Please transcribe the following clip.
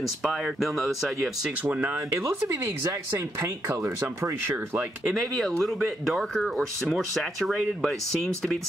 inspired. Then on the other side, you have 619. It looks to be the exact same paint colors, I'm pretty sure. Like, it may be a little bit darker or more saturated, but it seems to be the